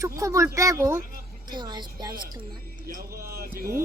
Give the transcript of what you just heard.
초코볼 빼고 그냥 아이스크림만.